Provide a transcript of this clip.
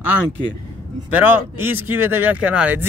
Anche. Però iscrivetevi al canale.